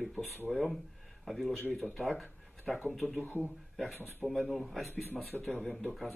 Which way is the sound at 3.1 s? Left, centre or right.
Left.